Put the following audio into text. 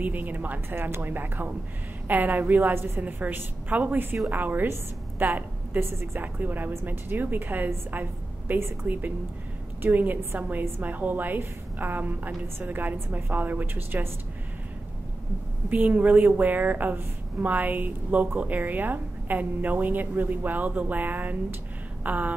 Leaving in a month and I'm going back home. And I realized within the first probably few hours that this is exactly what I was meant to do, because I've basically been doing it in some ways my whole life, under sort of the guidance of my father, which was just being really aware of my local area and knowing it really well, the land,